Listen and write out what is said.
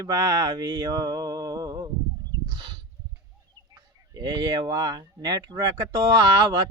બાવીઓ. એવા નેટવર્ક તો આવતા.